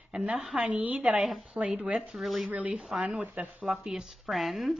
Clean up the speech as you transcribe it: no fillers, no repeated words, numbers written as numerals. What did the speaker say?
And the honey that I have played with, really, really fun with the fluffiest friends.